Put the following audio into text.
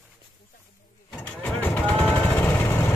First time.